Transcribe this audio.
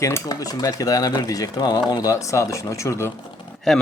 Geniş olduğu için belki dayanabilir diyecektim ama onu da sağ dışına uçurdu. Hemen.